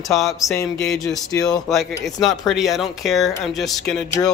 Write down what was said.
Top, same gauge of steel. Like, it's not pretty, I don't care. I'm just gonna drill.